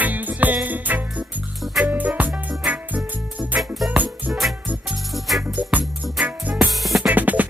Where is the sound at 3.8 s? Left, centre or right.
Centre.